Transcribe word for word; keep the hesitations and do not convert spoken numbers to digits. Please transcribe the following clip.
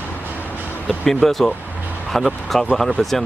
The pimples will hundred cover hundred percent.